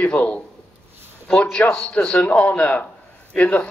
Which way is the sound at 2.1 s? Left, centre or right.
Left.